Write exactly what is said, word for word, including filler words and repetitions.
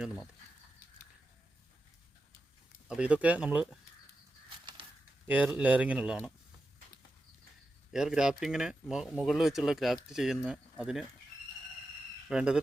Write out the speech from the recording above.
എന്ന് മാത്രം. അപ്പോൾ ഇതൊക്കെ നമ്മൾ എയർ ലെയറിങ്ങിനുള്ളതാണ്. എയർ ഗ്രാഫ്റ്റിങ്ങിന് മുകളിൽ വെച്ചുള്ള ഗ്രാഫ്റ്റ് ചെയ്യുന്ന അതിന് വേണ്ടത്.